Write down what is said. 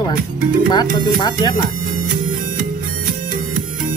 Các bạn, tiếng bass, có tiếng bass dép nè.